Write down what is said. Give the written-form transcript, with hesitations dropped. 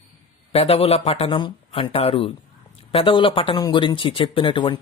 పెదవుల పఠనం అంటారు. పెదవుల పఠనం గురించి చెప్పినటువంటి